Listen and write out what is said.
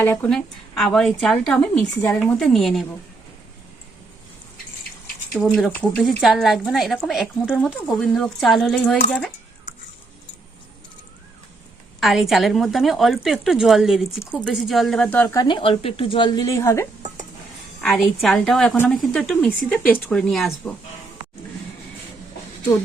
এখন আবার এই চালটা আমি মিক্সি জারের মধ্যে নিয়ে নেব। তো বন্ধুরা, খুব বেশি চাল লাগবে না, এরকম এক মুঠোর মতো গোবিন্দভোগ চাল হলেই হয়ে যাবে। আর এই চালের মধ্যে আমি অল্প একটু জল দিয়ে দিচ্ছি, খুব বেশি জল দেওয়ার দরকার নেই, অল্প একটু জল দিলেই হবে। আর এই চালটাও এখন আমি কিন্তু একটু মিক্সিতে পেস্ট করে নিয়ে আসবো। তো।